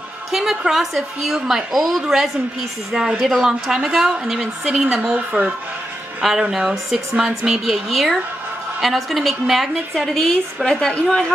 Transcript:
Came across a few of my old resin pieces that I did a long time ago, and they've been sitting in the mold for, I don't know, 6 months, maybe a year. And I was going to make magnets out of these, but I thought, you know what,